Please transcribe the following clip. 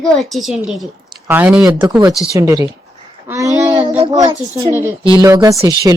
వచ్చుచుండిరి. ఆయన యొద్దకు వచ్చుచుండిరి. ఆయన యొద్దకు వచ్చుచుండిరి. ఈలోగా శిష్యులు.